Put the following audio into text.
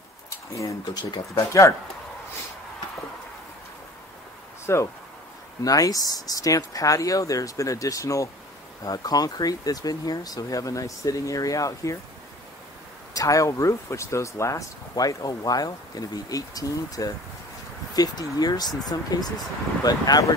And go check out the backyard. So, nice stamped patio. There's been additional concrete that's been here, so we have a nice sitting area out here. Tile roof, which those last quite a while, going to be 18 to 50 years in some cases, but average.